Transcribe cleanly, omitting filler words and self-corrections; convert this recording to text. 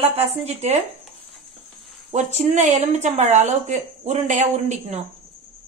நல்லா பிசைஞ்சிட்டு ஒரு சின்ன எலுமிச்சம்பழம் அளவுக்கு உருண்டையா உருண்டிக்கணும்.